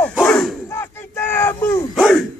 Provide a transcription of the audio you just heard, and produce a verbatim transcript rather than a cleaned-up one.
Hei! Taki te amu! Hei!